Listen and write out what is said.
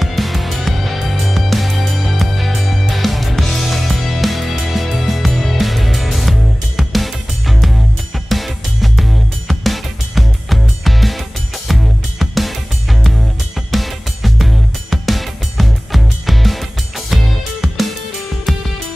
(no speech)